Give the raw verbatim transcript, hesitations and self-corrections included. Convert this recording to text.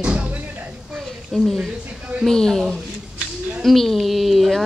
Y mi, mi, mi.